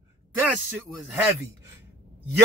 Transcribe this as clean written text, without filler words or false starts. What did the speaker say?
That shit was heavy.